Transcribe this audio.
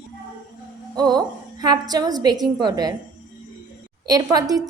ও half চামচ baking powder. এরপর দিচ্ছি।